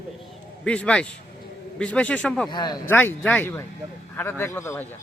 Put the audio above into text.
20-22, 20-22-এর সম্ভব? যাই যাই। হাটে দেখলো তো ভাইজান।